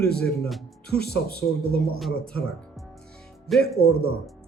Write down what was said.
Üzerine TÜRSAB sorgulama aratarak ve orada.